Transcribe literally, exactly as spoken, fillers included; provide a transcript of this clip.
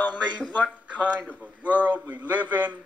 Tell me what kind of a world we live in.